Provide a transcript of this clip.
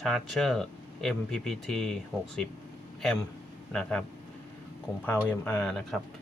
Charger MPPT 60 แอมป์นะครับ ของ Power MR นะครับ